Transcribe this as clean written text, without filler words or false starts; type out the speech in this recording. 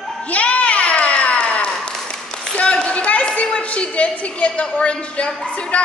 Yeah! So did you guys see what she did to get the orange jumpsuit on?